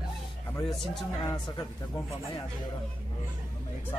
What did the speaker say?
हाम्रो यो सिन्चुङ सर्कलभित्र गोम्पामा है आज एउटा एक।